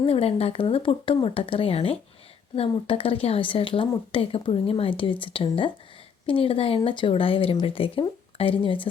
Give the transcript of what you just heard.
ഇന്നിവിടെ ഉണ്ടാക്കുന്നത് പുട്ടും മുട്ടക്കറിയാണേ. അപ്പോൾ ആ മുട്ടക്കറിക്ക് ആവശ്യമായിട്ടുള്ള മുട്ടയൊക്കെ പുഴുങ്ങി മാറ്റി വെച്ചിട്ടുണ്ട്. പിന്നീട് ആ എണ്ണ ചൂടായി വരുമ്പോഴത്തേക്കും അരിഞ്ഞു വെച്ച